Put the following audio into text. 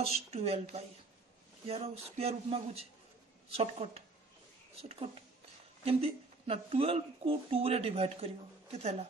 12 i। ୟାର square route ମାଗୁଛି। Shortcut କେମିତି ନା 12କୁ 2ରେ ଡିଭାଇଡ୍ କରିବ, କେତେ ହେଲା?